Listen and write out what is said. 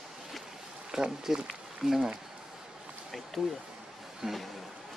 កាត់ទៀតហ្នឹងហើយ អីទួយ។